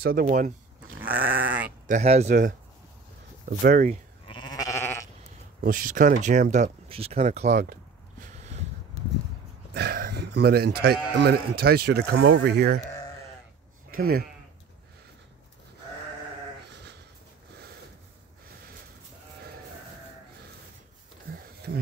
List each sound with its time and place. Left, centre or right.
0.0 s speech: right
0.9 s goat: centre
1.9 s speech: right
4.3 s sheep: centre
5.6 s speech: right
9.8 s speech: right
13.8 s speech: right
21.3 s a sound: right